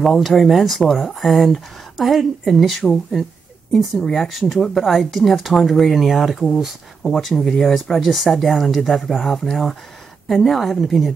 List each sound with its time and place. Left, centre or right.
0.0 s speech: centre
2.8 s speech: centre